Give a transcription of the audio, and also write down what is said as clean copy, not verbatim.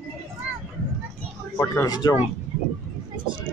Пока ждем.